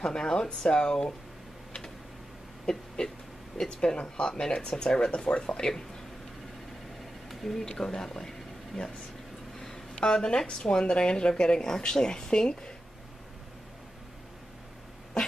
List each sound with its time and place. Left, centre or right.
0.0 s speech: centre
2.6 s a sound: centre
3.6 s speech: left
7.2 s a sound: centre
7.6 s speech: centre
9.9 s speech: left